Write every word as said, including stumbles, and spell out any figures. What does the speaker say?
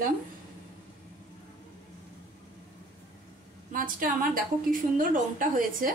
মাছটা আমার দেখো কি সুন্দর রংটা হয়েছে।